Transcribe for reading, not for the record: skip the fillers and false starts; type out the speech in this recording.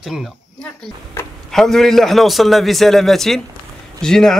الحمد لله حنا وصلنا بسلامة، جينا.